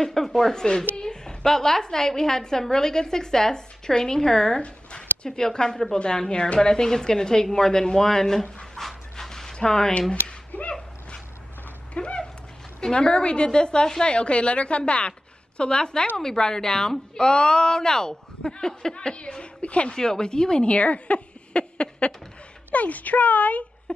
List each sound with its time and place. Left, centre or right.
0.0 s a woman's voice: centre
4.6 s zipper: left
5.3 s a woman's voice: left
8.7 s dog: centre
9.5 s speech: left
10.5 s a sound: left
12.0 s a sound: left
12.9 s a woman's voice: left
14.0 s a woman's voice: left
18.9 s a woman's voice: left
19.9 s a woman's voice: left
20.6 s speech: left
22.7 s speech: left